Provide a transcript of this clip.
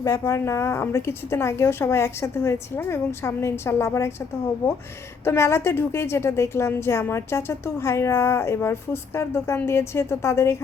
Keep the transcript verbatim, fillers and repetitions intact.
ব্যাপার না, আমরা কিছুদিন আগেও সবাই একসাথে হয়েছিলাম এবং সামনে ইনশাল্লাহ আবার একসাথে হব। তো মেলাতে ঢুকেই যেটা দেখলাম যে আমার চাচাতো ভাইরা এবার ফুচকার দোকান দিয়েছে। তো তাদের এখানে।